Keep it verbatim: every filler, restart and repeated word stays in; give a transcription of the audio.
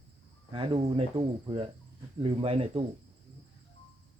หาดูในตู้เผื่อลืมไว้ในตู้